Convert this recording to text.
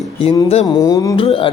இந்த மூன்று.